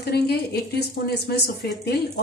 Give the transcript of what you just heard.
करेंगे 1 टीस्पून इसमें सफ़ेद तिल।